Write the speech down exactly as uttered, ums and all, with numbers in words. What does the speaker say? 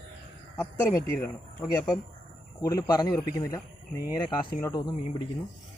അത്ര മെറ്റീരിയലാണ്. ഓക്കെ, അപ്പം കൂടുതൽ പറഞ്ഞു വെറുപ്പിക്കുന്നില്ല, നേരെ കാസ്റ്റിങ്ങിലോട്ട് വന്ന് മീൻ പിടിക്കുന്നു.